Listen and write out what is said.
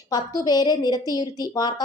10 പേരെ നിരത്തിയിരുത്തി വാർത്താ.